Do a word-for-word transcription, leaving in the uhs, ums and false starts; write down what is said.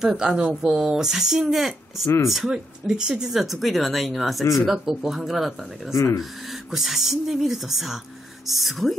ぱりあの、こう、写真で、うん。歴史実は得意ではないのはさ、うん中学校後半からだったんだけどさ、うんこう写真で見るとさ、すごい。